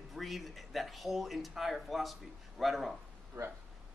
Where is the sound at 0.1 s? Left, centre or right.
Centre.